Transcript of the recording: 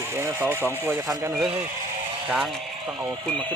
ไดโนเสาร์สองตัวจะทันกันเฮ้ยช้างต้องเอาขึ้นมาขึ้น